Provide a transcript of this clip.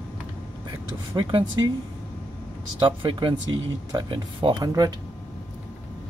Back to frequency, stop frequency, type in 400.